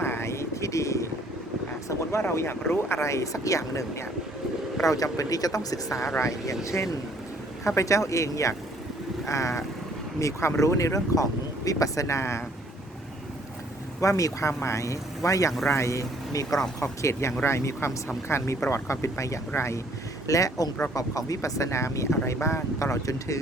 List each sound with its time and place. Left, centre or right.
0.0 s vehicle: left
2.3 s speech: left
4.9 s speech: left
6.1 s speech: left
7.8 s speech: left
14.0 s speech: left
17.0 s speech: left
20.2 s speech: left